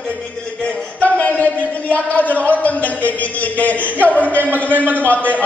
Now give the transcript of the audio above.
के गीत लिखे, तब मैंने भी बिंदिया काजल और कंगन के गीत लिखे। यौवन के मद में मदमाते।